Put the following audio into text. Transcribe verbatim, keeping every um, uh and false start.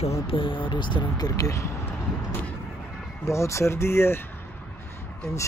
Shop है और इस तरह करके बहुत सर्दी है।